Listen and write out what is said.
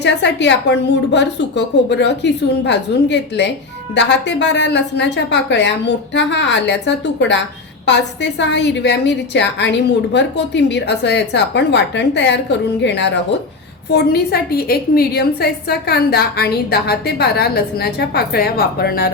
त्याच्यासाठी आपण मूठभर सुकं खोबरं खिसून भाजून घेतले, 10 ते 12 लसणाच्या पाकळ्या, मोठा हा आल्याचा तुकडा, 5 ते 6 हिरव्या मिरच्या आणि मूठभर कोथिंबीर असं याचं आपण वाटण तयार करून घेणार आहोत. फोडणीसाठी एक मीडियम साईजचा कांदा आणि 10 ते 12 लसणाच्या पाकळ्या वापरणार.